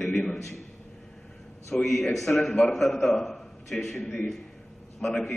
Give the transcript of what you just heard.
ఢిల్లీ నుంచి. సో ఈ excellent work అంతా చేసింది మనకి.